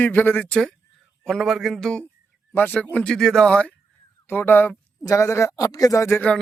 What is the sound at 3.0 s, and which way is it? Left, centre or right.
Speech, centre.